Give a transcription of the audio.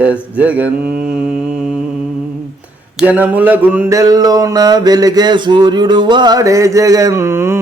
జగన్. జనముల గుండెల్లోన వెలిగే సూర్యుడు వాడే జగన్.